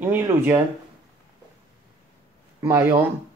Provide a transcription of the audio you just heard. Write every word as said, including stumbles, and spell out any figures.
Inni ludzie mają.